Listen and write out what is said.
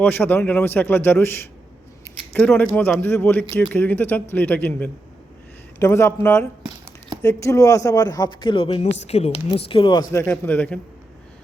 অসাধারণ। এটা নাম হচ্ছে একলা জারুস। খেজুর অনেক মজা। আমি যদি বলি কেউ খেজুর কিনতে চান তাহলে এটা কিনবেন। এটার মধ্যে আপনার 1 কিলো আছে, আবার হাফ কিলো, মানে নুস কিলো আছে। দেখেন আপনাদের, দেখেন।